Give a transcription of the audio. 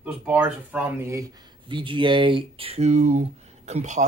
Those bars are from the VGA2 composite.